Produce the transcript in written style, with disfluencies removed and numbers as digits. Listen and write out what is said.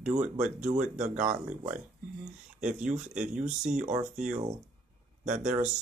Do it, but do it the godly way. Mm-hmm. If you see or feel that there is